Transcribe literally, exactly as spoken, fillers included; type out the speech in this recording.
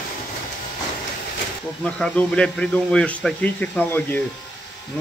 Тут на ходу, блядь, придумываешь такие технологии.